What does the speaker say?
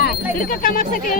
ಹಿಡ್ಕ ಕಾಮಾಕ್ಷಕ್ಕೆ.